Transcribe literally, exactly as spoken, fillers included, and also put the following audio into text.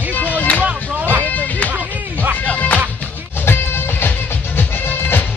He calls you out, bro.